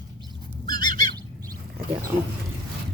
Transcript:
Kadi, oh.